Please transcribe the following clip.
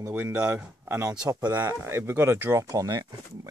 The window, and on top of that, we've got a drop on it.